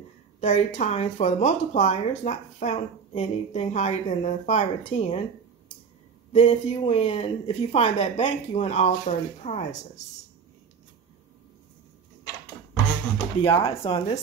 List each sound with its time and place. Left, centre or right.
0.4 s speech: left
6.3 s speech: left
13.4 s speech: left